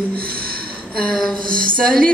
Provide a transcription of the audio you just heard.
Взагалі.